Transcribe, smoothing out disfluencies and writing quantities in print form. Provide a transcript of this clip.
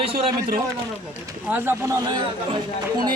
जय शिवराय मित्र, आज आपण आलोय पुणे.